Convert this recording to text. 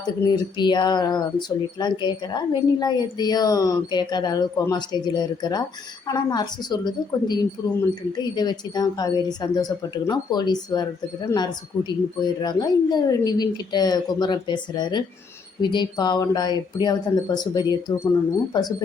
பார்த்துக்கின்னு இருப்பியான்னு சொல்லிட்டுலாம் கேட்குறா. வெண்ணிலா எதையும் கேட்காத அளவு கோமா ஸ்டேஜில் இருக்கிறா. ஆனால் நர்ஸு சொல்லுது கொஞ்சம் இம்ப்ரூவ்மெண்ட்டுன்ட்டு. இதை வச்சு தான் காவேரி சந்தோஷப்பட்டுக்கணும். போலீஸ் வர்றதுக்கு நர்ஸு கூட்டிக்கின்னு போயிடுறாங்க. இங்கே நிவின் கிட்ட குமரன் பேசுகிறாரு. விஜய் பாவண்டா, எப்படியாவது அந்த பசுபதியை தூக்கணும்னு. பசுபதி.